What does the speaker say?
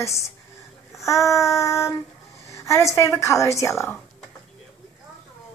And his favorite color is yellow.